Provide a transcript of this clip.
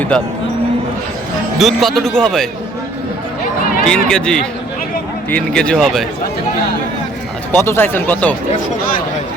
দাঁত। দুধ কতটুকু হবে? 3 কেজি, 3 কেজি হবে। আচ্ছা, কত চাইছেন? কত?